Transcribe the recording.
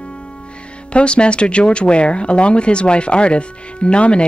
Postmaster George Ware, along with his wife Ardith, nominated